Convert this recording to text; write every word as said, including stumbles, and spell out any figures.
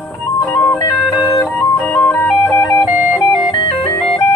(no speech)